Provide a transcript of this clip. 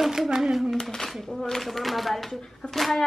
مكتوب عليها هون وهون كمان ما بعرف شو. هفتحها.